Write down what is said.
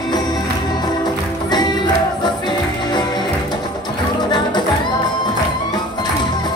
Philosophie.